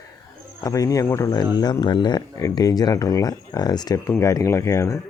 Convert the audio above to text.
അപ്പോൾ ഇനി അങ്ങോട്ടുള്ള എല്ലാം നല്ല ഡേഞ്ചറായിട്ടുള്ള സ്റ്റെപ്പും കാര്യങ്ങളൊക്കെയാണ്.